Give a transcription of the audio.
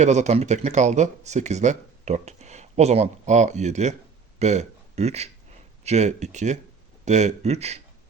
Da zaten bir tek ne kaldı? 8 ile 4. O zaman A7, B3, C2, D3,